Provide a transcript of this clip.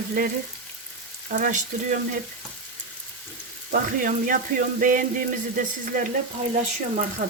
Tarifleri araştırıyorum hep. Bakıyorum, yapıyorum. Beğendiğimizi de sizlerle paylaşıyorum arkadaşlar.